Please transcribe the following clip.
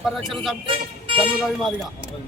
పరిరక్షణ సమితి ధనురవి మాదిగా.